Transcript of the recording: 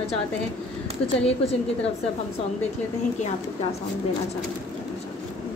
चाहते हैं। तो चलिए कुछ इनकी तरफ से अब हम सॉन्ग देख लेते हैं कि आपको क्या सॉन्ग देना चाहते हैं।